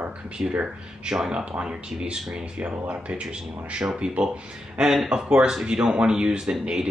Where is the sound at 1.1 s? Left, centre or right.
Centre.